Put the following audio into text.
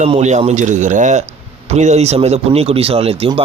மூலியம் அமைஞ்சிருக்கிற புனிதவதி சமேத புண்ணியக்கோடீஸ்வரர் ஆலயத்தையும்.